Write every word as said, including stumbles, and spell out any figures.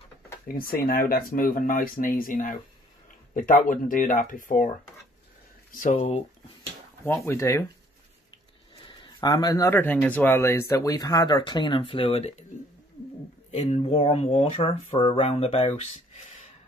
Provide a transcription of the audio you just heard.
You can see now that's moving nice and easy now. Like that wouldn't do that before. So what we do, um, another thing as well is that we've had our cleaning fluid in warm water for around about